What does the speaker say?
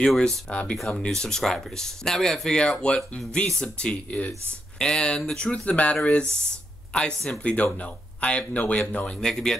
Viewers become new subscribers. Now we got to figure out what V sub t is. And the truth of the matter is, I simply don't know. I have no way of knowing. There could be a